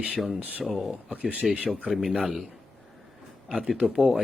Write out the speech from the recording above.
O accusation kriminal. At ito po ay